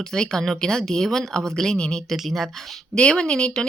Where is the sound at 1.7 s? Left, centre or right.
Centre.